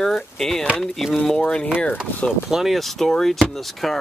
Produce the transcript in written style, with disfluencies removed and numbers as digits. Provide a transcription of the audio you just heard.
And even more in here. So plenty of storage in this car.